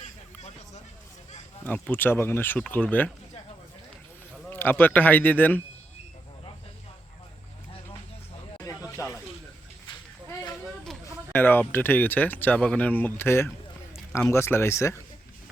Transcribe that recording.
আপু চা বাগানে শ্যুট করবে। আপু একটা হাই দিয়ে দেন। এরা আপডেট হয়ে গেছে, চা বাগানের মধ্যে আম গাছ লাগাইছে।